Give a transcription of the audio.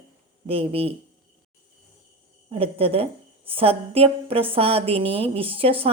ദേവി. അടുത്തത് സദ്യപ്രസാദിനി.